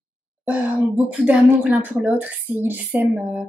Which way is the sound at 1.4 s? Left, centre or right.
Right.